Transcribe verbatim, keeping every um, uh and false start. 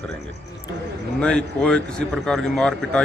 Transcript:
करेंगे। नहीं, कोई किसी प्रकार की मार पिटाई।